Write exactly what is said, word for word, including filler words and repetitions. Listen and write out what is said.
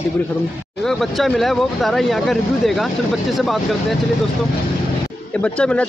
पूरी खत्म। देखो बच्चा मिला है, वो बता रहा है यहाँ का रिव्यू देगा। चलो बच्चे से बात करते हैं। चलिए दोस्तों, ये बच्चा मिला।